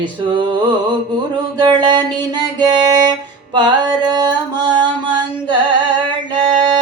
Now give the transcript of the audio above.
ಗುರುಗಳ ನಿನಗೆ ಪರಮ ಮಂಗಳ.